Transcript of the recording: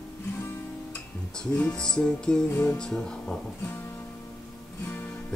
Teeth sinking into heart.